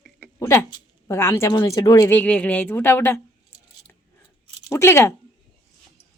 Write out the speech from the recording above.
उठा. बघा, आमच्या मनूचे डोळे वेगवेगळे आहेत. उठा उठा. उठले का?